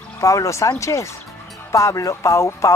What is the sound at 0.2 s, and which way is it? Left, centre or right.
Speech, left.